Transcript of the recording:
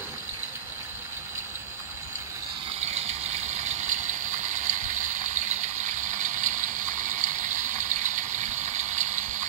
(no speech)